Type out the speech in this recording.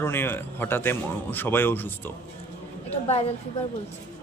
কারণে হঠাৎ সবাই অসুস্থ? এটা ভাইরাল ফিভার বলছে।